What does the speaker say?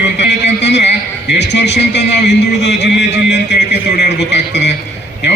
ಅಂತಂದ್ರೆ ಎಷ್ಟು ವರ್ಷ ಅಂತ ನಾವು ಹಿಂದುಳಿದ ಜಿಲ್ಲೆ ಜಿಲ್ಲೆ ಅಂತ ಹೇಳ್ಕೆ ಓಡಾಡ್ಬೇಕಾಗ್ತದೆ.